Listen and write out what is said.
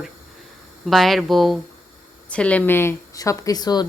ভাইয়ের বউ, ছেলে মেয়ে সব কিছু।